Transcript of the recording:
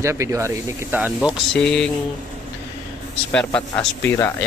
Video hari ini kita unboxing spare part Aspira ya.